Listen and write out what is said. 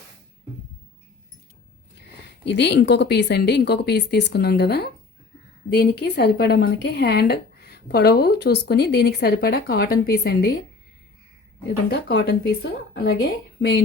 ఇది ఇంకొక పీస్ అండి. ఇంకొక పీస్ తీసుకున్నాం కదా, దీనికి సరిపడా మనకి హ్యాండ్ పొడవు చూసుకుని దీనికి సరిపడా కాటన్ పీస్ అండి. ఈ విధంగా కాటన్ పీసు, అలాగే మెయిన్.